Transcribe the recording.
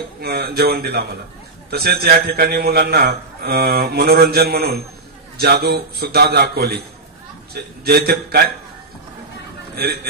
जेवण दिलं आम्हाला. तसेच या ठिकाणी मुलांना मनोरंजन म्हणून जादू सुद्धा दाखवली. जे ते काय?